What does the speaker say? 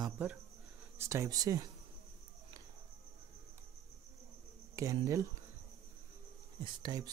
यहाँ पर इस टाइप से कैंडल इस टाइप।